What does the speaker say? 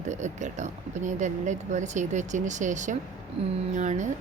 വെക്കുക കേട്ടോ. അപ്പോൾ ഞാൻ ഇതെല്ലാം ഇതുപോലെ ചെയ്ത് വെച്ചതിന് ശേഷം ആണ്.